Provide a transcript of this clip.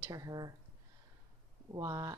to her. Why,